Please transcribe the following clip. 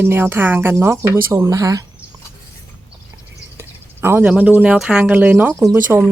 แนวทางกันเนาะคุณผู้ชมนะคะ เอาเดี๋ยวมาดูแนวทางกันเลยเนาะคุณผู้ชม